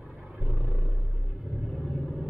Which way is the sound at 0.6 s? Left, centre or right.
Left.